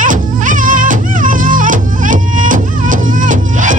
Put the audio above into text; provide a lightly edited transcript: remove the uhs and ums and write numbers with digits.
(no speech)